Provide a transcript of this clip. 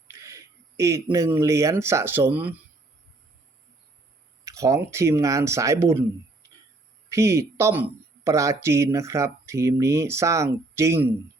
อีกหนึ่งเหรียญสะสม ของทีมงานสายบุญ พี่ต้อมปราจีนนะครับ ทีมนี้สร้างจริง